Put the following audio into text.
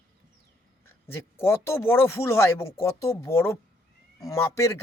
যে কত বড় ফুল হয় এবং কত বড় মাপের।